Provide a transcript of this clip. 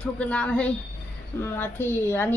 के नाम है अथी।